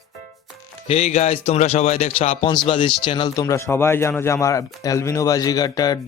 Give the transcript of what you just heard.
Hey guys, তোমরা সবাই দেখছো আপনস বাজিস চ্যানেল। তোমরা সবাই জানো যে আমার অ্যালবিনো বাজিগারটার।